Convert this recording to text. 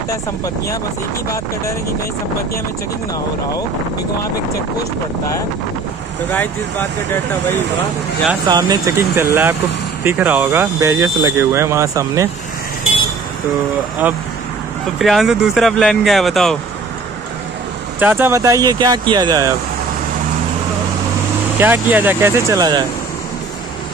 है संपत्तियाँ, बस एक ही बात का डर है कि कहीं संपत्तियाँ में चेकिंग ना हो रहा हो, क्योंकि वहाँ पे एक चेक पोस्ट पड़ता है। तो गाइस जिस बात का डर था वही हुआ। यहाँ सामने चेकिंग चल रहा है, आपको दिख रहा होगा, बैरियर्स लगे हुए हैं वहाँ सामने। तो अब तो प्रियांशु दूसरा प्लान क्या है बताओ चाचा, बताइए क्या किया जाए अब, क्या किया जाए, कैसे चला जाए?